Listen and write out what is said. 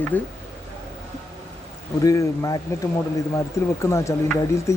ഇത് ഒരു magnet model. ഇത് മരത്തിൽ വെക്കുന്ന വെച്ചാൽ ഇതിന്റെ അടിയിലത്തെ.